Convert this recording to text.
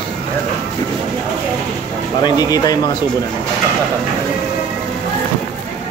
Para hindi kita yung mga subo namin.